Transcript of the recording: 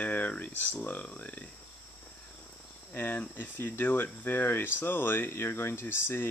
Very slowly. And if you do it very slowly, you're going to see